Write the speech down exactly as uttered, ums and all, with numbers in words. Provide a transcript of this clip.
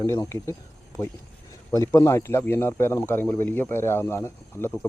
നോക്കിയിട്ട് പോയി. വലിപ്പമൊന്നും ആയിട്ടില്ല. V N R പേര നമുക്കറിയുമ്പോൾ വലിയ പേര ആകുന്നതാണ്. നല്ല തൂക്കം.